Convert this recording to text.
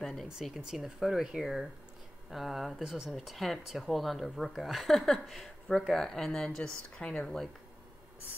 Bending. So you can see in the photo here, this was an attempt to hold on to Ruka, and then just kind of like